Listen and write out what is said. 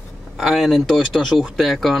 Äänentoiston suhteenkaan.